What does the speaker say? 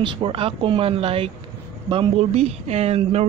For Aquaman like Bumblebee and.